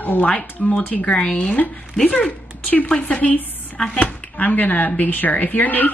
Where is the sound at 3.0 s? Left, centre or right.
Left.